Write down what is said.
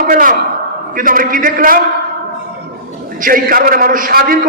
পেলাম, কিন্তু আমরা কি দেখলাম? যেই কারণে মানুষ স্বাধীন।